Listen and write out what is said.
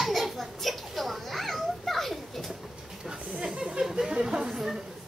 What took so long?